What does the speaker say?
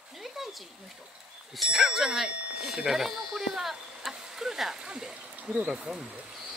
ぬい太一の人じゃない。知らない。誰のこれは、あ、黒田官兵衛。黒田官兵衛。